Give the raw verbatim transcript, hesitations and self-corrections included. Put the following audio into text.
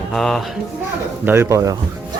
아, 넓어요.